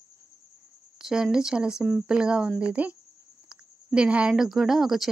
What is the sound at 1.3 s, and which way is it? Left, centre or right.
Speech, centre.